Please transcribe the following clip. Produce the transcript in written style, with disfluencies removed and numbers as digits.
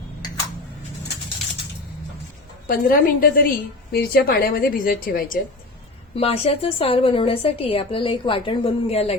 15 मिनिटं तरी मिरच्या पाण्यामध्ये भिजत ठेवायच्या. माशाचं सार बनवण्यासाठी आपल्याला एक वाटण बनवून घ्यायला लागेल.